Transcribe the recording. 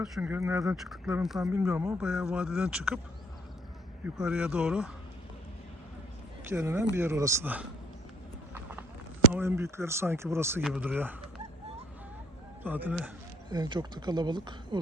Çünkü nereden çıktıklarını tam bilmiyorum ama bayağı vadiden çıkıp yukarıya doğru gelinen bir yer orası da. Ama en büyükleri sanki burası gibi duruyor. Zaten en çok da kalabalık.